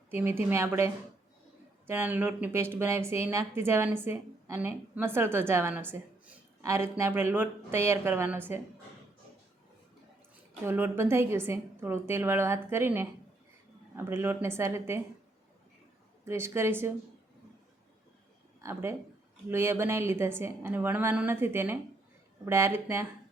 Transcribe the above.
ધીમે ધીમે આપણે ચણાના લોટની પેસ્ટ બનાવી છે એ નાખતી જવાની છે અને મસળતો જવાનો છે. આ રીતના આપણે લોટ તૈયાર કરવાનો છે. જો લોટ બંધાઈ ગયો છે, થોડો તેલવાળો હાથ કરીને આપણે લોટને સારી રીતે ગ્રીસ કરીશું. આપણે લોયા બનાવી લીધા છે અને વણવાનું નથી તેને. આપણે આ રીતના.